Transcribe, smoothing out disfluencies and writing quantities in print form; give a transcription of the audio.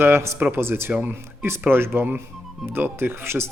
Z propozycją i z prośbą do tych wszystkich.